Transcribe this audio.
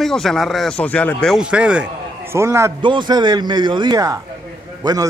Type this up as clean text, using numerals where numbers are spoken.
Amigos en las redes sociales, veo ustedes, son las 12 del mediodía. Bueno,